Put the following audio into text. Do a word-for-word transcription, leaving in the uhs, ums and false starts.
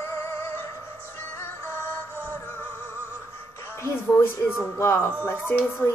His voice is love. Like seriously.